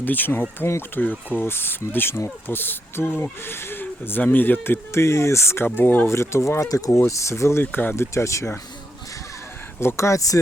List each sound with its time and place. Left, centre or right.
0.0 s speech: left
6.1 s speech: left
7.6 s speech: left
7.9 s speech: left
9.8 s speech: left